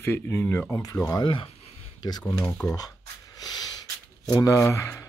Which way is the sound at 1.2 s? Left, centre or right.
Left.